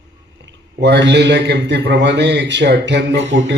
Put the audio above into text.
वाढलेल्या किमतीप्रमाणे 198 कोटी.